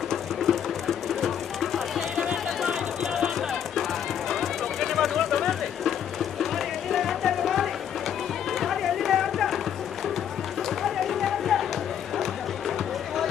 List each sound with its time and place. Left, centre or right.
0.1 s music: centre
10.8 s music: centre